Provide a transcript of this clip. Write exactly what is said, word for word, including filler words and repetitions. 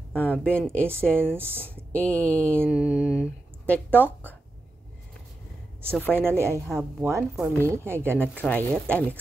Uh, Ben Essence in TikTok. So finally I have one for me. I gonna try it. I'm